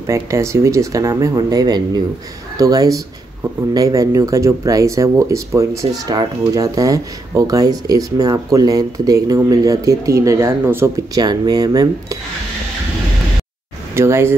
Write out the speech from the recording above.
Compact SUV जिसका नाम है Hyundai venue. तो guys Hyundai venue का जो प्राइस है वो इस पॉइंट से स्टार्ट हो जाता है। और गाइस इसमें आपको लेंथ देखने को मिल जाती है 3995 mm। जो गाइस।